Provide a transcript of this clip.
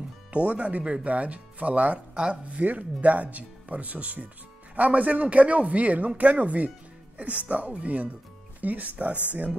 Toda a liberdade, falar a verdade para os seus filhos. Ah, mas ele não quer me ouvir, ele não quer me ouvir. Ele está ouvindo e está sendo